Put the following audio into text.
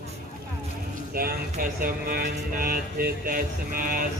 Saṅghasamaṃ natthi, tasmā